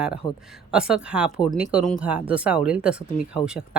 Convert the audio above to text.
आहोत. असं खा, फोडणी करून खा, जसं आवडेल तसं तुम्ही खाऊ शकता.